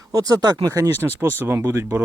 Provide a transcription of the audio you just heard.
Оце так механічним способом будуть боротися.